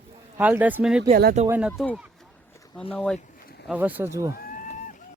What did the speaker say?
હાલ 10 મિનિટ પહેલાં તો હોય નહોતું અને હોય અવશ્ય જુઓ.